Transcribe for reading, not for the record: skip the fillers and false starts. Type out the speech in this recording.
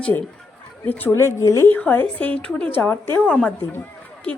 যে চলে গেলেই হয়, সেইটুকুনি যাওয়াতেও আমার দেরি। কী।